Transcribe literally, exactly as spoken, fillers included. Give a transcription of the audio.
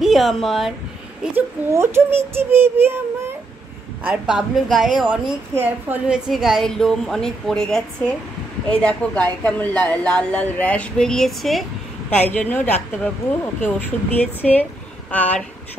আমার এই যে কত মিষ্টি বেবি আমার। আর পাবলোর গায়ে অনেক হেয়ার ফল হয়েছে, গায়ের লোম অনেক পড়ে গেছে। এই দেখো গায়ে কেমন লাল লাল র্যাশ বেরিয়েছে, তাই জন্য ডাক্তারবাবু ওকে ওষুধ দিয়েছে। আর।